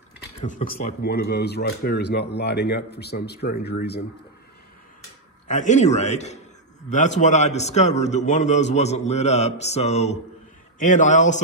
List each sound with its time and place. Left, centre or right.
0.4 s speech: left
5.5 s speech: centre